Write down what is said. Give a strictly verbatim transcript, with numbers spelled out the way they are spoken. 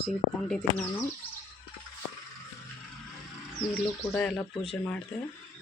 ಇಟ್ಕೊಂಡಿದ್ದೀನಿ ನಾನು. ಇಲ್ಲೂ ಕೂಡ ಎಲ್ಲ ಪೂಜೆ ಮಾಡಿದೆ.